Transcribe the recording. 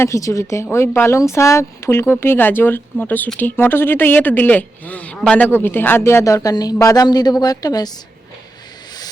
খিচুড়িতে ওই পালং শাক, ফুলকপি, গাজর, মটরশুঁটি। মটরশুঁটি তো ইয়েতে দিলে বাঁধাকপিতে, আর দেওয়ার দরকার নেই। বাদাম দিয়ে দেবো কয়েকটা, ব্যাস।